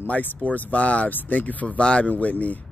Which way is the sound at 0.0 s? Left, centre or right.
Left.